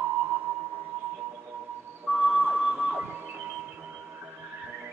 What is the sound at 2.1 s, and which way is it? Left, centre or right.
Music, centre.